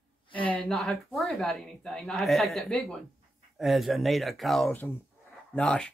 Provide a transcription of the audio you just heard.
And not have to worry about anything. Not have to take that big one. As Anita calls them, nosh.